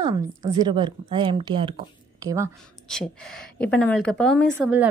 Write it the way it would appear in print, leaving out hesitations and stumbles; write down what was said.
ஜீரோவாக இருக்கும், அதாவது எம்டியாக இருக்கும். ஓகேவா? சரி, இப்போ நம்மளுக்கு பெர்மிசபிள்.